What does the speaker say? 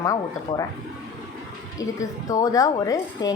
ஊற்ற போகிறேன். இதுக்கு தோதாக ஒரு தேங்காய்.